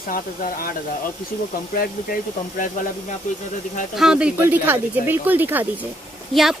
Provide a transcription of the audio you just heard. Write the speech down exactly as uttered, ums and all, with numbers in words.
सात हजार आठ हजार। और किसी को कम प्राइस भी चाहिए तो कम प्राइस वाला भी मैं आपको एक नजर दिखाता हूँ। हाँ बिल्कुल दिखा दीजिए, बिल्कुल दिखा दीजिए। ये आप।